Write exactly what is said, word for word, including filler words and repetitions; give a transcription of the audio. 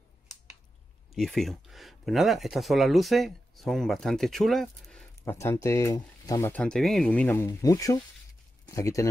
Y fijo. Pues nada, estas son las luces, son bastante chulas, bastante, están bastante bien, iluminan mucho. Aquí tenemos.